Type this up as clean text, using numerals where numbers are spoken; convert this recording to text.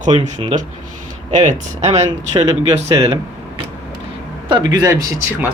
Koymuşumdur. Evet, hemen şöyle bir gösterelim. Tabi güzel bir şey çıkmaz.